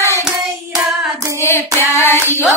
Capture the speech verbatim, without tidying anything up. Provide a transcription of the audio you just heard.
गई राधे प्यारी।